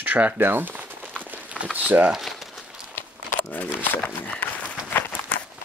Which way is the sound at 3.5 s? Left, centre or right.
Left.